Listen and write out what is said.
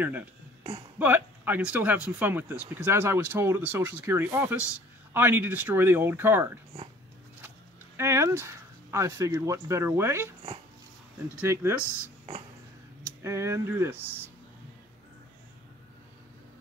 Internet. But I can still have some fun with this, because as I was told at the Social Security office, I need to destroy the old card. And I figured what better way than to take this and do this.